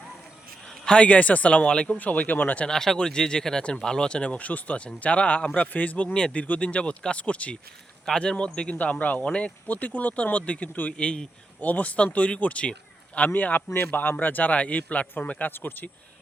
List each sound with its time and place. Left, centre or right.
0.9 s speech: centre
2.6 s speech: centre; by 15.9 s left